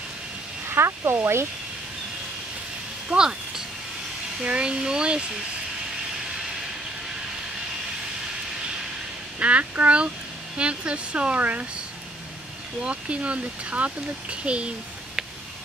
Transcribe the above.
Happily, but hearing noises. Acrocanthosaurus walking on the top of the cave.